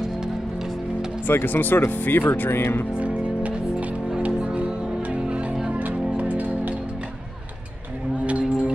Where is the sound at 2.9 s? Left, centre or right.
Right.